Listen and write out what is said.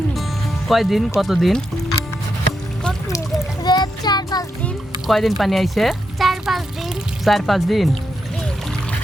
কয়দিন, কতদিন? 4-5 দিন। কয়দিন পানি আইছে? 4-5 দিন। 4-5 দিন।